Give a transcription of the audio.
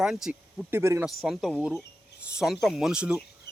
కాంచి పుట్టి పెరిగిన సొంత ఊరు, సొంత మనుషులు.